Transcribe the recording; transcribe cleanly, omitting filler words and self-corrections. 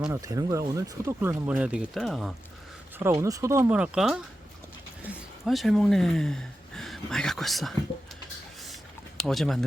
얼마나 되는 거야? 오늘 소독을 한번 해야 되겠다. 설아, 오늘 소독 한번 할까? 아, 잘 먹네. 많이 갖고 왔어. 어제 만든.